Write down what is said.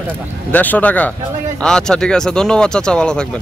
150 টাকা। আচ্ছা ঠিক আছে, ধন্যবাদ চাচা, ভালো থাকবেন।